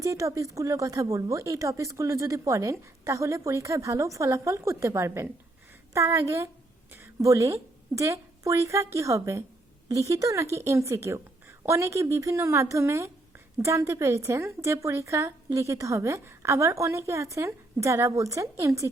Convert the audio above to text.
যে টপিকসগুলোর কথা বলবো, এই টপিকসগুলো যদি পড়েন তাহলে পরীক্ষায় ভালো ফলাফল করতে পারবেন। তার আগে বলি যে পরীক্ষা কি হবে, লিখিত নাকি এমসিকিউ। অনেকে বিভিন্ন মাধ্যমে জানতে পেরেছেন যে পরীক্ষা লিখিত হবে, আবার অনেকে আছেন যারা বলছেন এমসিকিউ।